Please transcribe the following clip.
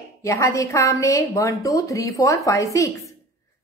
यहाँ देखा हमने 1 2 3 4 5 6।